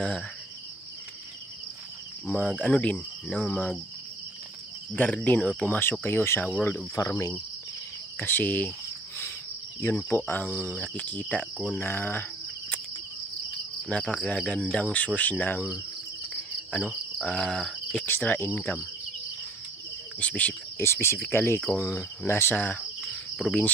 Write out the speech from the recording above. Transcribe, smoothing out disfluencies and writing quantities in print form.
Mag ano din, no, mag garden or pumasok kayo sa world of farming kasi yun po ang nakikita ko na napakagandang source ng extra income. Specifically kung nasa probinsya.